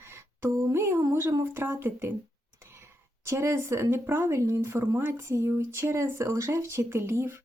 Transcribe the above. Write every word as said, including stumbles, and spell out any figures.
то ми його можемо втратити через неправильну інформацію, через лжевчителів.